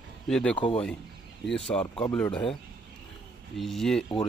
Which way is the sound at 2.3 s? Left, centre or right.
Centre.